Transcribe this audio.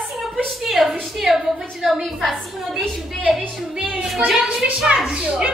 Pro Estevão. Estevão, eu vou te dar um meio facinho, deixa eu ver, deixa eu ver. De olhos fechados. De